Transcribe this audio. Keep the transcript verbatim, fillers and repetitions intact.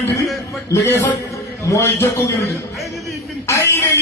Bi li ngay faj mooy jokkoo yonent bi. Ay.